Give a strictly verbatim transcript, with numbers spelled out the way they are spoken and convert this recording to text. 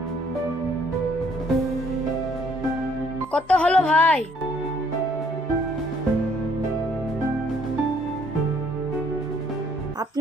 কত হলো ভাই?